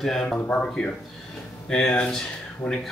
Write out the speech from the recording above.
Them on the barbecue. And when it